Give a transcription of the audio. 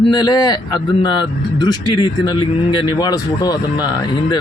ಆದಮೇಲೆ ಅದನ್ನು ದೃಷ್ಟಿ ರೀತಿನಲ್ಲಿ ಹಿಂಗೆ ನಿವಾಳಿಸ್ಬಿಟ್ಟು ಅದನ್ನು ಹಿಂದೆ.